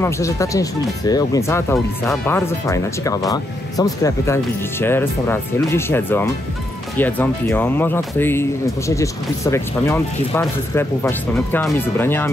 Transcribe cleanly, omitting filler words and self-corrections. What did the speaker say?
Wam szczerze, ta część ulicy, ogólnie cała ta ulica, bardzo fajna, ciekawa. Są sklepy, tak jak widzicie, restauracje, ludzie siedzą, jedzą, piją. Można tutaj posiedzieć, kupić sobie jakieś pamiątki, bardzo sklepów właśnie z pamiątkami, z ubraniami.